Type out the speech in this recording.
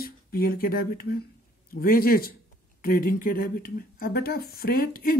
PL के debit में, wages trading के डेबिट में। अब बेटा फ्रेट इन।